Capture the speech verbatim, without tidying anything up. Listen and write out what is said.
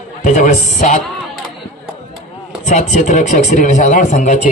त्याच्याकडे सात सात क्षेत्ररक्षक श्री गणेश आधार संघाचे.